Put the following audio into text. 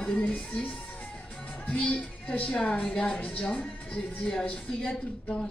En 2006. Puis, quand je suis arrivée à Abidjan, j'ai dit, je priais tout le temps.